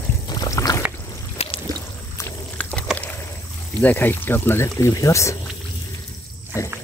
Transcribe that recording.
দেখাই একটু আপনাদের প্রিয় ভিউয়ার্স।